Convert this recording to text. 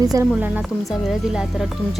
तुम्ही जर मुलांना तुमचा वेळ दिला तर तुमचे.